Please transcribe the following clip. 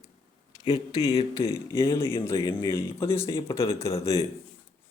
887 என்ற எண்ணில் பதிவு செய்யப்பட்டிருக்கிறது.